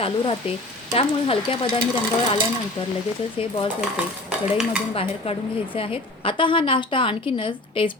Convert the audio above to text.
चालू राहते, त्यामुळे हलक्या बदामी रंगावर आल्यानंतर लगेचच हे बॉल्स असे कढईमधून बाहेर काढून घ्यायचे आहेत. आता हा नाश्ता आणखीनच टेस्टी.